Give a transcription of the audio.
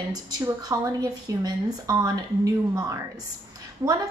To a colony of humans on New Mars. One of